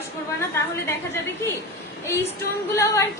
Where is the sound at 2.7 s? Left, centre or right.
Centre.